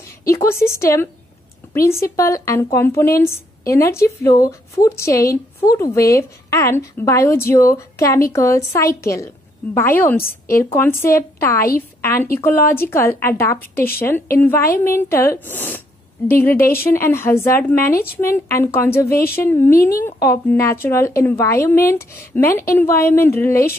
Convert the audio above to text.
Ecosystem principle and components, energy flow, food chain, food web and biogeochemical cycle. Biomes এর concept, type and ecological adaptation, environmental degradation and hazard management and conservation, meaning of natural environment, man-environment relation.